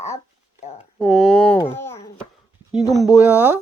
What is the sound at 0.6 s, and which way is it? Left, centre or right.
Speech, centre.